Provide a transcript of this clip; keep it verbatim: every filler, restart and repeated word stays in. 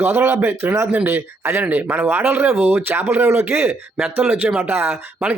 గోదావరి అబ్బాయి త్రినాథ్ అండి. అదేనండి, మన వాడల రేవు చేపల రేవులోకి మెత్తలు వచ్చేమాట మనకి.